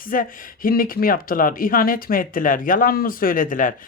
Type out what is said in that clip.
Size hinlik mi yaptılar, ihanet mi ettiler, yalan mı söylediler?